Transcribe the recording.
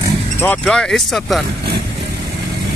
Ó, pior, esse Santana.